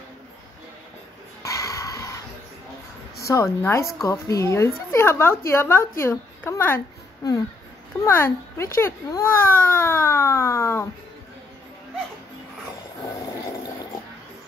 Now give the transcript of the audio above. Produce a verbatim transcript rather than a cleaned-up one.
So nice coffee. See, how about you? How about you? Come on. Mm. Come on. Reach it. Wow.